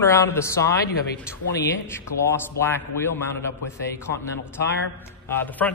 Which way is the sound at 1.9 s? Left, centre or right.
Centre.